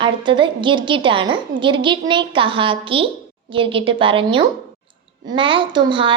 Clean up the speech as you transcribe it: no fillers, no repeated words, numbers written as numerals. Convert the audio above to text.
അടുത്തത് ഗിർഗിറ്റാണ്. ഗിർഗിറ്റിനെ കഹാക്കി, ഗിർഗിറ്റ് പറഞ്ഞു, മേ തുമ്ഹാ.